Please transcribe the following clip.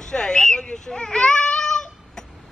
Shay, I know your shoes.